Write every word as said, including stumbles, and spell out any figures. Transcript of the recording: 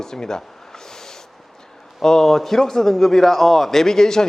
있습니다. 어, 디럭스 등급이라 어, 내비게이션.